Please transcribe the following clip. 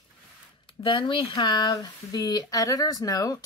Then we have the editor's note.